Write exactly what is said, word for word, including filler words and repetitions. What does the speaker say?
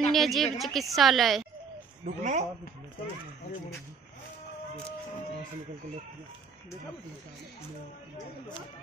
वन्य जीव चिकित्सालय।